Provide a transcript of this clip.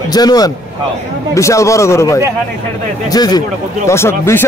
Genuine বিশাল বড় গরু ভাই। জি জি দর্শক, বিশাল।